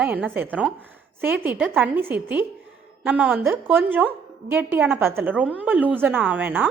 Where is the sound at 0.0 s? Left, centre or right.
Centre.